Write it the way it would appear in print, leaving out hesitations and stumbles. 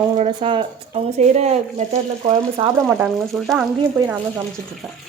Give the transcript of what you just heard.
அவங்க செய்கிற மெத்தடில் குழம்பு சாப்பிட மாட்டானுங்கன்னு சொல்லிட்டு அங்கேயும் போய் நான் தான் சமைச்சிட்ருப்பேன்.